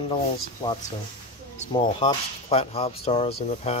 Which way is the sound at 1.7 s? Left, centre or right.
Centre.